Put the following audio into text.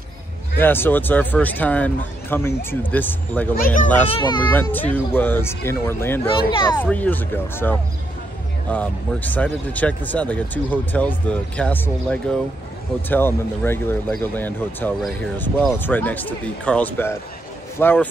Yeah, so it's our first time coming to this Legoland. Last one we went to was in Orlando about 3 years ago. So we're excited to check this out. They got two hotels, the Castle Lego Hotel and then the regular Legoland Hotel right here as well. It's right next to the Carlsbad Flower.